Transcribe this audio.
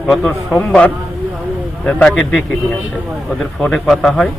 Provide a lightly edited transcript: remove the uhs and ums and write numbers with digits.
গত সোমবার তাকে ডেকে নিয়ে আসে, ওদের ফোনে কথা হয়।